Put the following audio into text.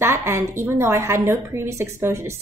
That end, even though I had no previous exposure to